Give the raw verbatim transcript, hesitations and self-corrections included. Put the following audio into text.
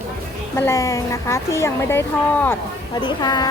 แมลงนะคะที่ยังไม่ได้ทอดสวัสดีค่ะ